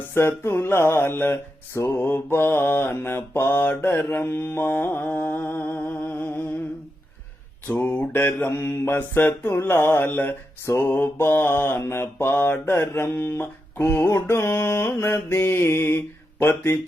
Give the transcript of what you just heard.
సతులాల శోభాన పాడరమ్మా. చూడరమ్మ సతులాల శోభాన పాడరమ్మ, కూడున్నది పతి.